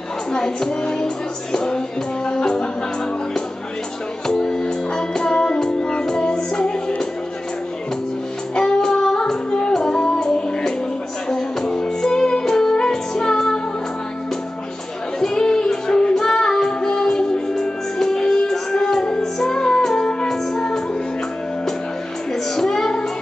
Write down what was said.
My taste for blood. I call him my blessing and wonder why he's the cigarette smell deep in my veins. He's the summer sun, the smell.